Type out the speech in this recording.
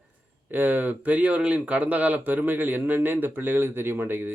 பெரியவர்களின் கடந்த கால பெருமைகள் என்னன்னே இந்த பிள்ளைகளுக்கு தெரிய மாட்டேங்குது.